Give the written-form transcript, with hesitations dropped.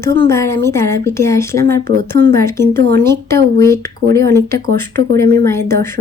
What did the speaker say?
প্রথমবার আমি তারাপীঠে আসলাম, আর প্রথমবার কিন্তু অনেকটা ওয়েট করে অনেকটা কষ্ট করে আমি মায়ের দর্শন।